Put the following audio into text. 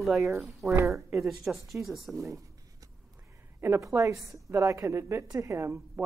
Layer where it is just Jesus and me, in a place that I can admit to him what